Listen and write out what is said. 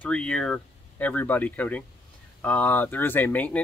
3-year everybody coating. There is a maintenance.